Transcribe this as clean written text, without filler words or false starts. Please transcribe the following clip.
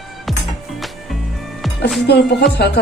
बस इसको बहुत हल्का।